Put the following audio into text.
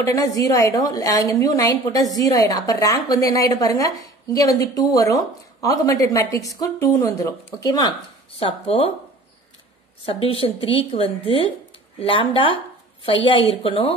போட்டோம்னா 0 ஆயிடும். இங்க மியூ 9 போட்டா 0 ஆயிடும். அப்ப ரேங்க் வந்து என்ன ஆயிடும் பாருங்க, இங்க வந்து 2 வரும். ஆகுமெண்டட் மேட்ரிக்ஸ்க்கு 2ன்னு வந்துரும். ஓகேவா? ஸோ அப்போ சப்டிவிஷன் 3க்கு வந்து லாம்டா 5 இருக்கணும்.